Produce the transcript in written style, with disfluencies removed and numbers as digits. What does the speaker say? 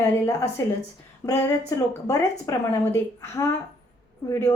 मिळालेला असेलच. बऱ्याच प्रमाणामध्ये हा व्हिडिओ.